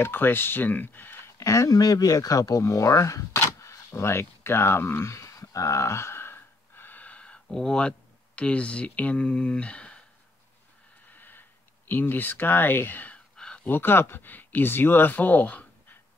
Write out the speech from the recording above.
Question, and maybe a couple more, like what is in the sky? Look up, is UFO.